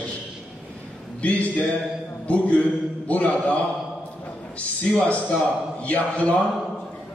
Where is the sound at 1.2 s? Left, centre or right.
Left.